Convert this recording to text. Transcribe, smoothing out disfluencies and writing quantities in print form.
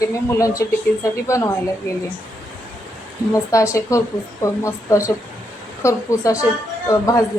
मी मुलांच्या टिफिनसाठी बनवायला गेले. मस्त असे खरपूस, मस्त असे खरपूस असे भाजले.